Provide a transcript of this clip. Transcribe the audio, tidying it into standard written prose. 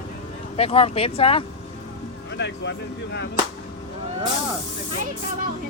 ไปคลองเป็ดซะ ไม่ได้ขวดหนึ่งที่งานมึง ไปกระเป๋า